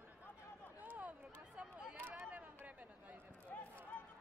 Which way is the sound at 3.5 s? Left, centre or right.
Left.